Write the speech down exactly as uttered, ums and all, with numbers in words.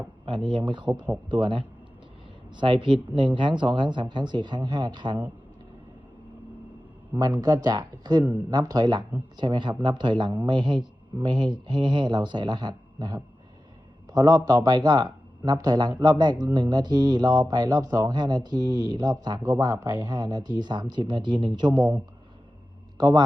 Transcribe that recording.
อันนี้ยังไม่ครบ หก ตัวนะ ใส่ผิด หนึ่ง ครั้ง สอง ครั้ง สาม ครั้ง สี่ ครั้ง ห้า ครั้ง มันก็จะขึ้นนับถอยหลังใช่ไหมครับ นับถอยหลังไม่ให้ไม่ให้ให้ให้เราใส่รหัสนะครับ พอรอบต่อไปก็นับถอยหลัง รอบแรก หนึ่ง นาที รอไปรอบ สอง ห้า นาที รอบ สาม ก็ว่าไป ห้า นาที สามสิบ นาที หนึ่ง ชั่วโมง ก็ว่า